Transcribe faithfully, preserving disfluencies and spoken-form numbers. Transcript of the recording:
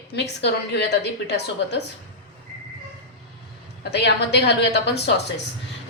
Mix करून घेऊयात आधी पिठासोबतच. आता यामध्ये घालूयात आपण सॉसेस.